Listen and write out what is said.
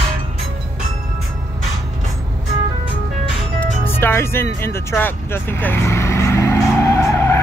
Stars in the truck, just in case.